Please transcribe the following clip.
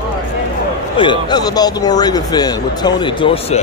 Look at that. That's a Baltimore Raven fan with Tony Dorsett.